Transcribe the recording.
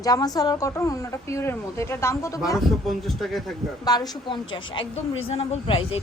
জামা সালোয়ার কটন, অন্যটা পিওরের মধ্যে। এটার দাম কত ভাইয়া? 1250 টাকায় থাকবে। 1250, একদম রিজনেবল প্রাইস।